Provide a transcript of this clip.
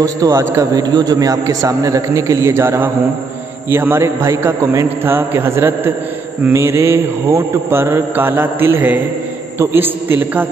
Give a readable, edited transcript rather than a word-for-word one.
दोस्तों, आज का वीडियो जो मैं आपके सामने रखने के लिए जा रहा हूँ, ये हमारे एक भाई का कमेंट था कि हज़रत मेरे होंठ पर काला तिल है तो इस तिल का।